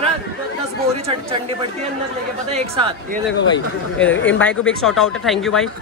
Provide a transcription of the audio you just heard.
ना 10 बोरी चढ़नी पड़ती है अंदर लेके, पता है, एक साथ। ये देखो भाई, इन भाई को भी एक शॉर्ट आउट है, thank you भाई।